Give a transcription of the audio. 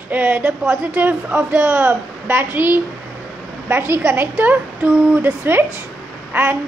The positive of the battery connector to the switch, and